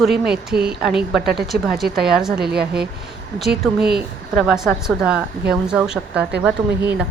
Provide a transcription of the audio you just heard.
मेथी आणि बटाट्याची भाजी तयार झालेली आहे, जी तुम्ही प्रवासात सुद्धा घेऊन जाऊ शकता. तेव्हा तुम्ही ही.